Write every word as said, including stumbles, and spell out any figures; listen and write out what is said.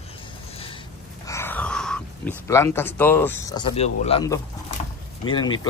Mis plantas todos ha salido volando. Miren mi planta.